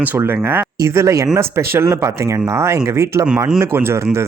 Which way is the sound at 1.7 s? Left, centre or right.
Right.